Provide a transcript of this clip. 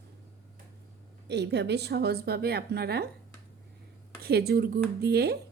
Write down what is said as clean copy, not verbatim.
এইভাবে সহজভাবে আপনারা খেজুর গুড় দিয়ে।